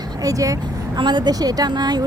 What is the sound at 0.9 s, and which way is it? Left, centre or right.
Speech, right.